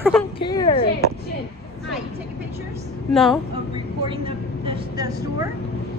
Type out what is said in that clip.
I don't care. Hi, you taking pictures? No. Of recording the store?